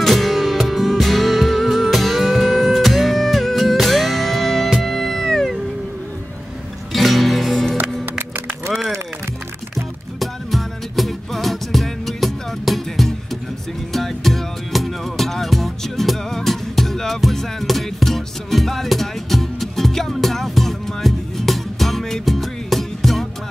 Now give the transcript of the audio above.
Put that man on the jukebox and then we start to dance. And I'm singing like, girl, you know I want your love. Your love was handmade for somebody like me. Come on now, follow my lead. I may be greedy, don't mind.